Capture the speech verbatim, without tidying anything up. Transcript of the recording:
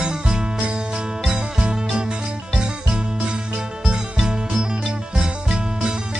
(no speech)